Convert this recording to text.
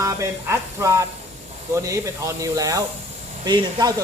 เป็น a c t r a ตัวนี้เป็น All New แล้ว ปี